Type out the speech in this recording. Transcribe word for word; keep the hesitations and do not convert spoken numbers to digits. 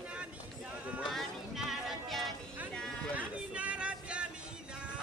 Amina Rabbi, amina. Amina Rabbi, amina.